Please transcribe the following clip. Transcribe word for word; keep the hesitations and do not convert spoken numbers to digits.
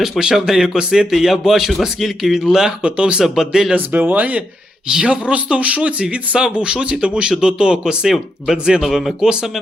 Почав нею косити, я бачу, наскільки він легко то все бадилля збиває. Я просто в шоці. Він сам був в шоці, тому що до того косив бензиновими косами.